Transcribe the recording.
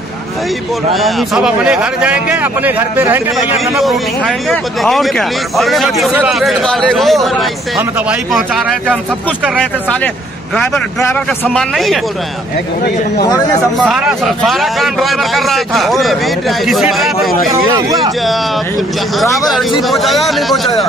सही बोल रहे हैं। सब अपने घर जाएंगे, अपने घर पे रहेंगे भैया, नमक रोटी खाएंगे और क्या। हम दवाई पहुंचा रहे थे, हम सब कुछ कर रहे थे। साले ड्राइवर का सम्मान नहीं है। सारा काम ड्राइवर कर रहा था, किसी ड्राइवर को कोरोना हुआ? ड्राइवर हर चीज पहुंचाया नहीं पहुंचाया?